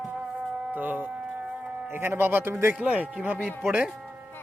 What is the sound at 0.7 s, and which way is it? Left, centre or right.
Speech, right.